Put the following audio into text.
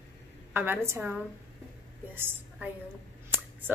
I'm out of town. Yes, I am. So